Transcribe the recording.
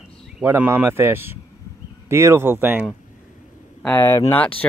What a mama fish. Beautiful thing. I'm not sure.